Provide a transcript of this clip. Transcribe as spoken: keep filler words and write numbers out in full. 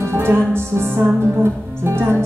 Danse samba, så dans.